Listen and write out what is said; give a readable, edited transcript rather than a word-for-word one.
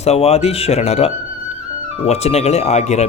ಬಸವಾದಿ ಶರಣರ ವಚನಗಳೇ.